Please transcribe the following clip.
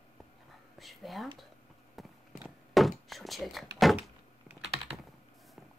Schwert. Schutzschild.